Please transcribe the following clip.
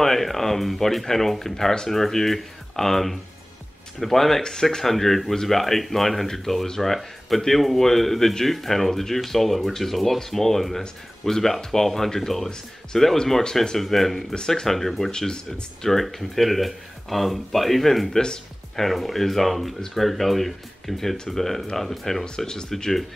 My body panel comparison review, the Bimax 600 was about $800-900, right? But there were the Joovv panel, the Joovv Solo, which is a lot smaller than this, was about $1,200. So that was more expensive than the 600, which is its direct competitor. But even this panel is great value compared to the other panels, such as the Joovv.